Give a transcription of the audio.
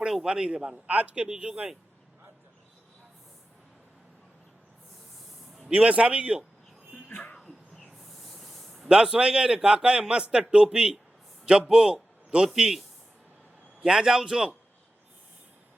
આપણે ઊભા નહીં રહેવાનું. આજ કે બીજું કઈ? દિવસ આવી ગયો, 10 વાગ્યા એટલે કાકાએ મસ્ત ટોપી, જબ્બો, ધોતી, ક્યાં જાવ છો?